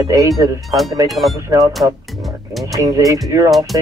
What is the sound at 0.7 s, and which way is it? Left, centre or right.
Speech, centre.